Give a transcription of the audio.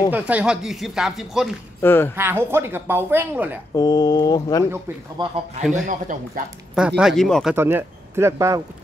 ต้องใส่ฮอด20 30คน เออ ห้าหกคนนี่กระเป๋าแว่งเลยแหละ โอ้งั้น ยกเป็นเขาว่าเขาขายแล้วเนาะเขาจะหูจัก ป้ายิ้มออกกันตอนเนี้ยที่แรกป้า